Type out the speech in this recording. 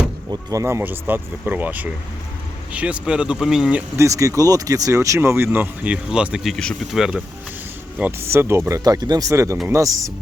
От вона може стати тепер вашою. Ще спереду поміняні диски і колодки, це і очима видно, і власник тільки що підтвердив. От, це добре. Так, ідемо всередину. У нас